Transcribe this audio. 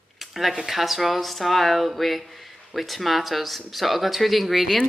Like a casserole style with tomatoes. So I'll go through the ingredients.